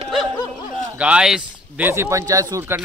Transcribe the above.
Guys देसी panchayat shoot करने।